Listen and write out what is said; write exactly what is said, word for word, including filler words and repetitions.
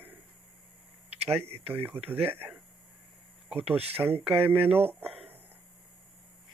はい、ということで、今年さんかいめの。